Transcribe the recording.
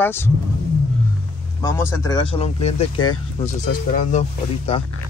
Vamos a entregárselo a un cliente que nos está esperando ahorita.